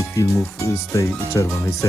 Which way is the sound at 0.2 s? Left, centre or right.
Left.